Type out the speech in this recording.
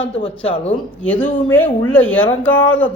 வச்சாலும் எதுவுமே உள்ளே இறங்காத.